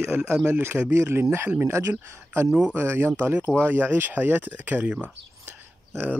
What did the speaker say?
الأمل الكبير للنحل من أجل أنه ينطلق ويعيش حياة كريمة.